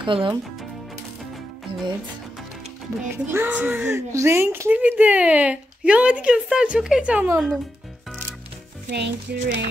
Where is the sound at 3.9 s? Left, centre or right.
Right.